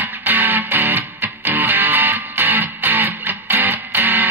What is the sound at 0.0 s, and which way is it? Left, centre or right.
Music, right.